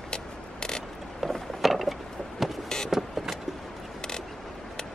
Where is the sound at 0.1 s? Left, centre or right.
Centre.